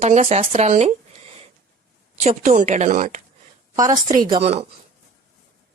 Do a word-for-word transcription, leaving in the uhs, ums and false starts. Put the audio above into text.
శాస్త్రాలని చెప్తూ ఉంటాడనమాట. పరస్త్రీ గమనం.